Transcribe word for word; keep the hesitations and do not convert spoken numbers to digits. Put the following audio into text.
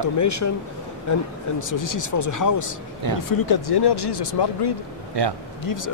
Automation, and, and so this is for the house. Yeah. If you look at the energy, the smart grid Yeah. gives.